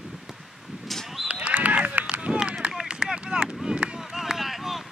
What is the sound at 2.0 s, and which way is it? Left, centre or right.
Run, right.